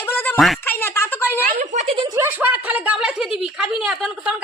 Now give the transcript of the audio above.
বলে যে মাছ খাই না তা তো কই নাই। আমি প্রতিদিন থুয়ে শোয়া, তাহলে গামলায় থুয়ে দিবি, খাবি না তখন।